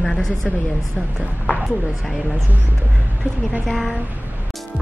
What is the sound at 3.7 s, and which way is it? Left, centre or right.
Speech, centre.